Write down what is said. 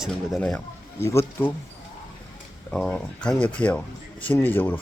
치는 거잖아요. 이것도 강력해요. 심리적으로.